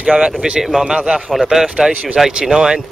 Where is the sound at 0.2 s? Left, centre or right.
Centre.